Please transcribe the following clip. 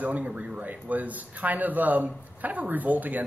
Zoning rewrite was kind of a revolt against.